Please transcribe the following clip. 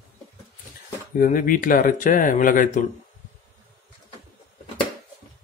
இது வந்து வீட்டில் அரைச்ச மிளகாய்த்தூள்.